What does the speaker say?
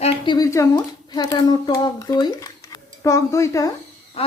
1 table চামচ ফেটানো টক দই। টক দইটা।